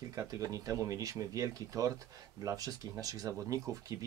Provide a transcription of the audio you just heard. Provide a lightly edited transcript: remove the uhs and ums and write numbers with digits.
Kilka tygodni temu mieliśmy wielki tort dla wszystkich naszych zawodników, kibiców.